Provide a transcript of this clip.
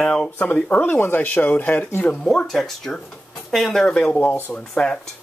Now, some of the early ones I showed had even more texture, and they're available also. In fact,